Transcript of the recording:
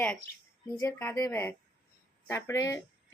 Bag, নিজের কাঁধে bag, তারপরে।